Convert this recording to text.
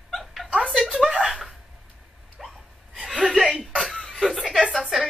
Ah, c'est toi? Reviens. C'est quelle sorcellerie?